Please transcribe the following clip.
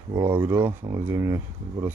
Volal kdo, samozřejmě.